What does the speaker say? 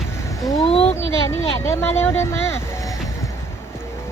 ถูกนี่แหละนี่แหละเดินมาเร็วเดินมา